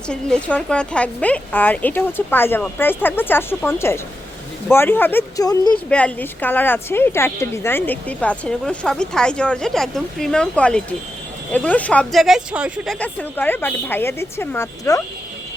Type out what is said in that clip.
লেচওয়ার করা থাকবে। আর এটা হচ্ছে পায়জামা, প্রাইস থাকবে 450। বডি হবে 40-42, কালার আছে। এটা একটা ডিজাইন দেখতেই পাচ্ছেন। এগুলো সবই থাই জর্জেট, একদম প্রিমিয়াম কোয়ালিটি। এগুলো সব জায়গায় 600 টাকা সেল করে, বাট ভাইয়া দিচ্ছে মাত্র।